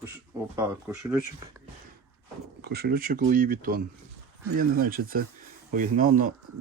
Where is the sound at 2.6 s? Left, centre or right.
Right.